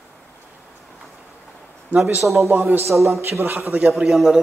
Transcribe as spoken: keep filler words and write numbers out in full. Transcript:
Nabiy sollallohu alayhi vasallam kibr haqida gapirganlarida.